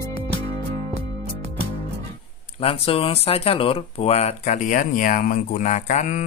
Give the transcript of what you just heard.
Langsung saja lur, buat kalian yang menggunakan